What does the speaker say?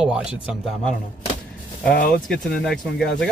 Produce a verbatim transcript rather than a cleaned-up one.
I'll watch it sometime. I don't know. Uh, let's get to the next one, guys. I got